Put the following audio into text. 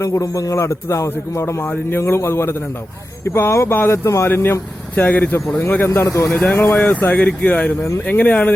കുടുംബങ്ങൾ അടുത്ത് താമസിക്കുമ്പോൾ അവിടെ മാലിന്യങ്ങളും അതുപോലെ തന്നെ ഉണ്ടാവും. ഇപ്പോൾ ആ ഭാഗത്ത് മാലിന്യം ശേഖരിച്ചപ്പോൾ നിങ്ങൾക്ക് എന്താണ് തോന്നിയത്? ജനങ്ങളുമായി സഹകരിക്കുകയായിരുന്നു. എങ്ങനെയാണ്?